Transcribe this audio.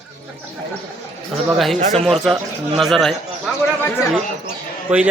असं बघा, हे समोरचा नजारा आहे. ही पहिली.